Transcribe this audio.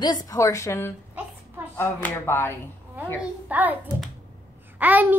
This portion of your body. Here.